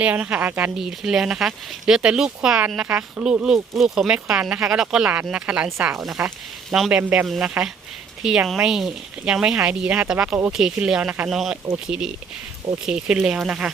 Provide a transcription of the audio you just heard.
แล้วนะคะ อาการดีขึ้นแล้วนะคะเหลือแต่ลูกควานนะคะ ลูกของแม่ควานนะคะ แล้วก็หลานนะคะ หลานสาวนะคะ น้องแบมแบมนะคะ ที่ยังไม่หายดีนะคะ แต่ว่าก็โอเคขึ้นแล้วนะคะ น้องโอเคดีโอเคขึ้นแล้วนะคะ